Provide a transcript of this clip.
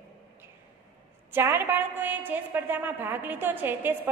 ચાર બાળકોએ જે સ્પર્ધામાં ભાગ લીધો છે તે.